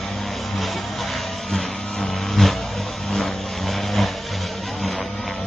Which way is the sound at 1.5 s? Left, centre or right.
Centre.